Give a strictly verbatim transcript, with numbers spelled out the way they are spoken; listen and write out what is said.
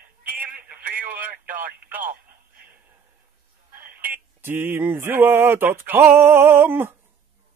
Teamviewer dot com. Teamviewer dot com.